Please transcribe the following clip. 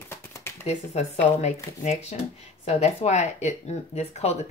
This is a soulmate connection. So that's why this codependent.